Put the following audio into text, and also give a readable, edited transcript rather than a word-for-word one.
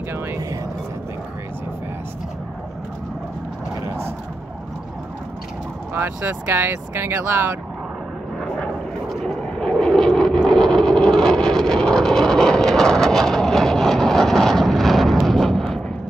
Going. Man, is that thing crazy fast. Look at us. Watch this, guys. It's gonna get loud.